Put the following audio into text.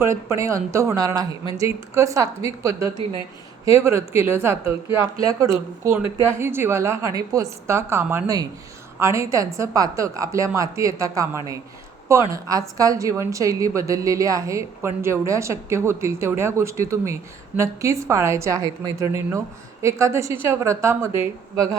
नकळतपणे अंत होणार नाही. म्हणजे इतकं सात्विक पद्धतीने हे व्रत केलं जातं की आपल्याकडून कोणत्याही जीवाला हानी पोचता कामा नये आणि त्यांचं पातक आपल्या माती येता कामा नये. पण आजकाल जीवनशैली बदललेली आहे, पण जेवढ्या शक्य होतील तेवढ्या गोष्टी तुम्ही नक्कीच पाळायच्या आहेत मैत्रिणींनो. एकादशीच्या व्रतामध्ये बघा.